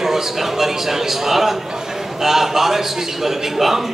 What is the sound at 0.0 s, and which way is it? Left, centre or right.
A man's voice, centre.